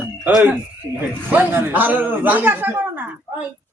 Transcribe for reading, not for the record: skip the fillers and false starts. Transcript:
ওই। জিজ্ঞাসা করো না।